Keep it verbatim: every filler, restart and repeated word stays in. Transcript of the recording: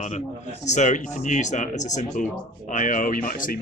So you can use that as a simple I O. You might have seen.